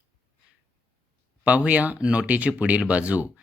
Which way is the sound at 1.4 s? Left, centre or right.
Right.